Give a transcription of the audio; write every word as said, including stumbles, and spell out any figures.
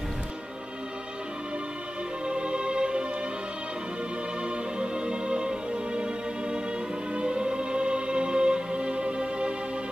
(no speech)